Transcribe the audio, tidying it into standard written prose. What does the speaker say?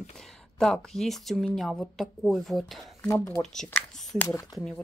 Так, есть у меня вот такой вот наборчик с сыворотками.